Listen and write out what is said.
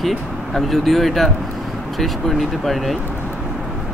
আমি যদিও এটা ফ্রেশ করে নিতে পারি নাই।